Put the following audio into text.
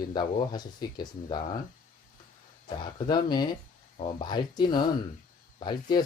다고 하실 수 있겠습니다. 자, 그 다음에 말띠는 말띠의